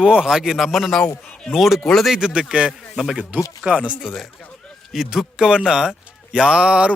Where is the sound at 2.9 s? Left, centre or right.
Centre.